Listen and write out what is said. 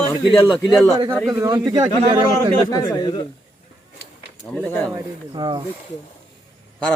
Clear ল, clear ল। Clear. আমরা তো। হ্যাঁ।